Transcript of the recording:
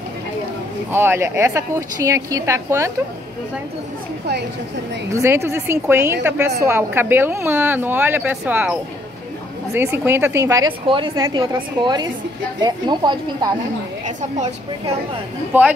Olha, essa curtinha aqui tá quanto? 250 também. 250, pessoal. Cabelo humano, olha, pessoal. 250, tem várias cores, né? Tem outras cores. É, não pode pintar, né? Essa pode porque é humana. Pode.